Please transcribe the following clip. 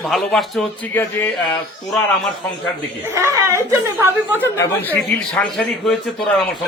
ভালোবাসছে হচ্ছে গিয়ে যে তোর আর আমার সংসার দেখে। হ্যাঁ, এই জন্য ভাবি পছন্দ এবং শিথিল সাংসারিক হয়েছে তোর আর আমার।